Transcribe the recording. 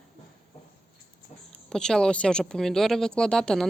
Почала ось я вже помідори викладати. На